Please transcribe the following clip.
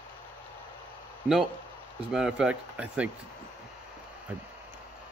No, as a matter of fact, I think I